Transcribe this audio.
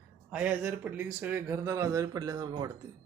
आई आजारी पडली की सगळे घरदार आजारी पडल्यासारखं वाटते.